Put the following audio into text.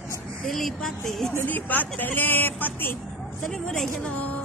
Telepathy. Telepathy. Sabi mo dahil, hello.